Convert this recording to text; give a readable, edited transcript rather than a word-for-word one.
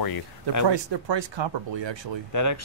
You. They're priced comparably, actually. That actually.